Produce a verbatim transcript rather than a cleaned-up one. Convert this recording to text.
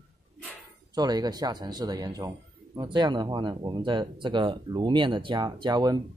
做了一个下沉式的烟囱。那么这样的话呢，我们在这个炉面的加加温。